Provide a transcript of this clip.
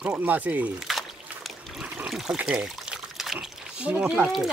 Phnuh ma se. Okay. Simo na khe.